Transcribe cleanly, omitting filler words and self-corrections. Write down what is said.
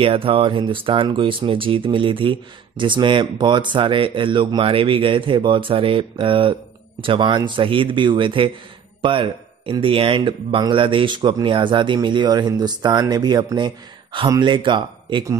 किया था और हिंदुस्तान को इसमें जीत मिली थी, जिसमें बहुत सारे लोग मारे भी गए थे, बहुत सारे जवान शहीद भी हुए थे। पर इन दी एंड बांग्लादेश को अपनी आज़ादी मिली और हिंदुस्तान ने भी अपने हमले का एक।